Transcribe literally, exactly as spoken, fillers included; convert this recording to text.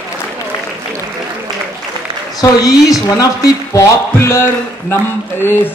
So is one of the popular ನಮ್.